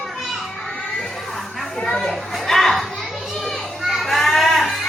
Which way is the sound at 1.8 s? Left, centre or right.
Centre.